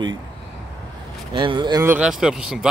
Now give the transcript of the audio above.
Week. And look, I stepped in some.